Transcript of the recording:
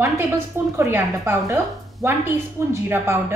1 tablespoon coriander powder, 1 teaspoon jeera powder.